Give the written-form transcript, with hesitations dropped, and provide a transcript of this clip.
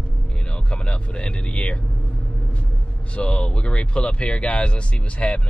You know, coming up for the end of the year. So we're gonna pull up here, guys. Let's see what's happening.